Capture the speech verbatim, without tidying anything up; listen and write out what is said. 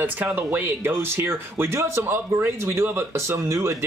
That's kind of the way it goes here. We do have some upgrades. We do have a, some new additions.